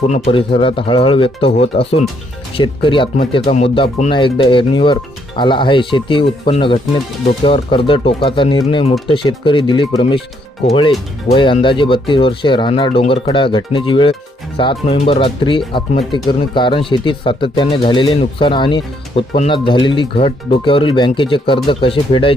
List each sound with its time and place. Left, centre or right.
0.1 s speech: left